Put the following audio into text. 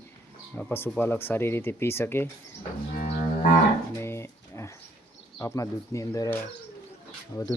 પશુપાલક સારી રીતે પી શકે અને આપણા દૂધની અંદર વધુ.